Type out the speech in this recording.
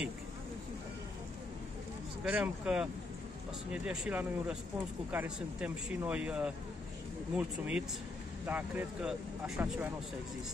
Sperăm că o să ne dea și la noi un răspuns cu care suntem și noi mulțumiți, dar cred că așa ceva nu o să existe.